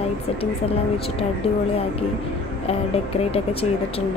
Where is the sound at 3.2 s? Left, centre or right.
Left.